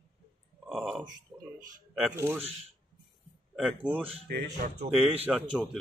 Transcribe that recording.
21, 21, 23 আর 34।